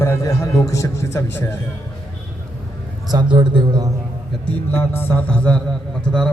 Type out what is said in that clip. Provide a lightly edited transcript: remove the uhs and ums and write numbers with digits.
पराजय हा लोकशक्तीचा विषय आहे. चांदवड देवळा या 3,07,000 मतदारा.